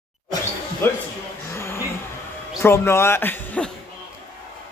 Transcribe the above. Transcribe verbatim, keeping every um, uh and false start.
Prom night.